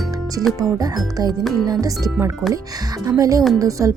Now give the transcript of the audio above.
Chilli powder ಹಾಕ್ತಾಯಿದ್ದೀನಿ, ಇಲ್ಲಾಂದರೆ skip ಮಾಡ್ಕೊಳ್ಳಿ. ಆಮೇಲೆ ಒಂದು ಸ್ವಲ್ಪ.